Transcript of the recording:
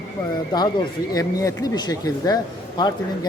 Daha doğrusu emniyetli bir şekilde partinin